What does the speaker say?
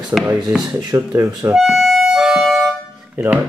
The noises it should do, so you know,